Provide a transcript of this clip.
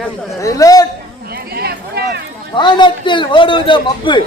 Silent. வானத்தில் ஓடுவது மப்பு.